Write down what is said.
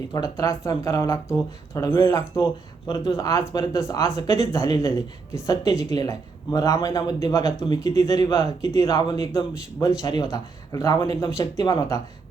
थोडा त्रास सहन करावा लागतो, थोडा वेळ लागतो, परंतु आजपर्यंत असं कधीच झालेलं नाही की सत्य जिंकलेलं आहे. मग रामायणामध्ये बघा तुम्ही किती जरी किती रावण एकदम बलशाली होता, रावण एकदम शक्तिमान होता.